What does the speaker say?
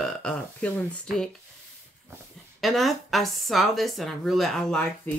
Peel and stick. And I saw this and I like